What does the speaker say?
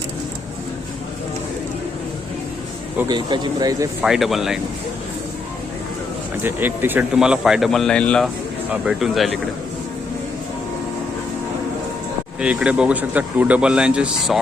Okay, एकाची price आहे 599. म्हणजे एक टी शर्ट तुम्हाला 599ला भेटून जाईल इकडे. हे इकडे बघू शकता, 299चे.